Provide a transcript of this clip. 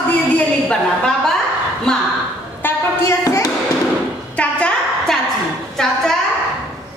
দিয়ে দিয়ে লিখবা না, বাবা মা। তারপর কি আছে? চাচা চাচি, চাচা।